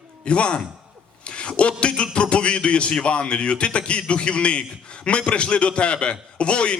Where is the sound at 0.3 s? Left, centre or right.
Left.